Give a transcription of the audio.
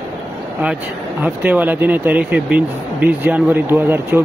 आज हफ्ते वाला दिन है, तारीख है 20 जनवरी 2024।